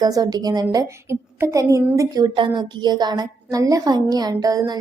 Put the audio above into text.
ഒട്ടിക്കുന്നുണ്ട്. ഇപ്പം തന്നെ എന്ത് ക്യൂട്ടാന്ന് നോക്കിക്കേ കാണാൻ, നല്ല ഭംഗിയാണ് കേട്ടോ അത്.